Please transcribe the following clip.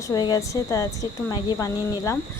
হয়ে গেছে, তাই আজকে একটু ম্যাগি বানিয়ে নিলাম।